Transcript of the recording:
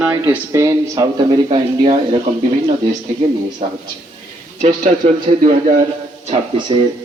Spain, South America, India এরকম বিভিন্ন দেশ থেকে নিয়ে আসা হচ্ছে। চেষ্টা চলছে 2026-এ।